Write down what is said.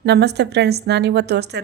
ನಮಸ್ತೆ ಫ್ರೆಂಡ್ಸ್, ನಾನಿವತ್ತು ತೋರಿಸ್ತಾ.